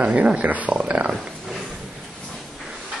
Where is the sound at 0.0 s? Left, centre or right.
Right.